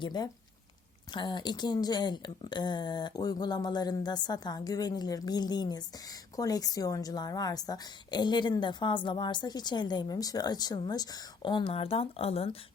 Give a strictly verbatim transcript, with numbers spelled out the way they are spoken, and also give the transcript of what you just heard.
Gibi ikinci el e, uygulamalarında satan güvenilir bildiğiniz koleksiyoncular varsa, ellerinde fazla varsa hiç el değmemiş ve açılmış, onlardan alın.